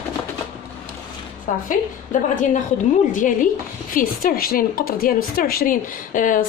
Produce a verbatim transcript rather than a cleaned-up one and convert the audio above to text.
صافي دابا غادي ناخذ moule ديالي فيه ستة وعشرين، القطر ديالو ستة وعشرين. آه.